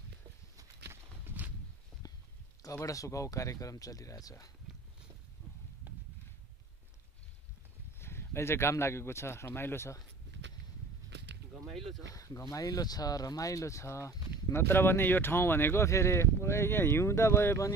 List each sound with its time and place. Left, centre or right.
1.2 s walk: right
2.0 s a sound: left
2.6 s speech: left
8.0 s speech: left
12.1 s speech: left
14.5 s speech: left